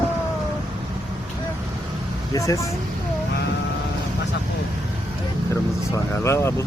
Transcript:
This is Masako. Kırmızı soğan galiba. Bu.